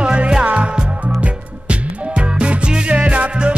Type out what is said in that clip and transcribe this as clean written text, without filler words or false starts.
Yeah. The children of the